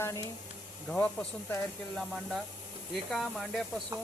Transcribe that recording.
आणि गव्हापासून तयार केलेला मांडा. एका मांड्यापासून.